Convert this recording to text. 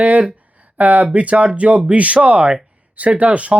বিচার্য বিষয়, সেটা।